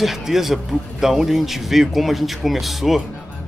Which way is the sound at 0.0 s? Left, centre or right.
Centre.